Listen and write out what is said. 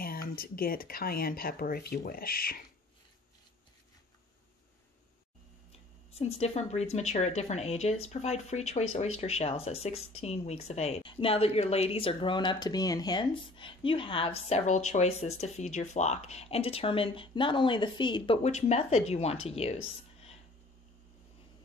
And get cayenne pepper if you wish. Since different breeds mature at different ages, provide free choice oyster shells at 16 weeks of age. Now that your ladies are grown up to being hens, you have several choices to feed your flock and determine not only the feed, but which method you want to use.